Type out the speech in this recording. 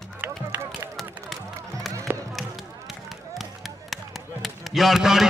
یار تاڑی۔